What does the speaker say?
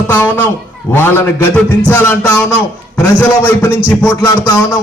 ఉన్నాం, వాళ్ళని గద్దె దించాలంటా ఉన్నాం, ప్రజల వైపు నుంచి పోట్లాడుతా ఉన్నాం.